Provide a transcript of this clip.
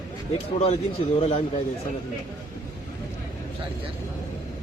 एक्सपोर्टवाले 300 देऊ राहिले, आम्ही काय द्यायचं सांगा तुम्ही. 450.